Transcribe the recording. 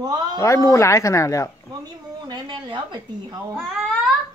โอ้ย หมู่หลายขนาดแล้ว บ่มีหมู่ไหนแม่นแล้วไปตีเขา